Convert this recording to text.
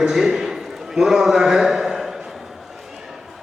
முதலாவதாக.